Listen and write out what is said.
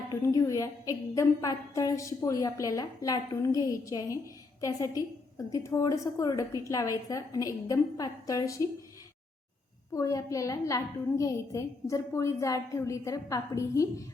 लाटून घेऊया. एकदम पातळ अशी पोळी आपल्याला लाटून घ्यायची आहे. त्यासाठी अगदी थोडंसं कोरडं पीठ लावायचं आणि एकदम पातळ अशी पोळी आपल्याला लाटून घ्यायचं आहे. जर पोळी जाड ठेवली तर पापडी ही